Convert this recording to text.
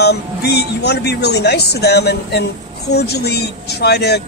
You want to be really nice to them and cordially try to